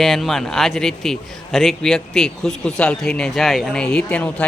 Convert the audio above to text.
હનુમાન. આ જ રીતથી હરેક વ્યક્તિ ખુશખુશાલ થઈને જાય અને હિત એનું થાય.